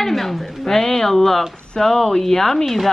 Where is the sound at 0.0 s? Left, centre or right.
Centre.